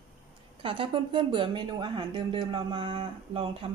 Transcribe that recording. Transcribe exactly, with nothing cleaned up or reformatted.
ค่ะถ้าเพื่อนๆเบื่อเมนูอาหารเดิมๆเรามาลองทำ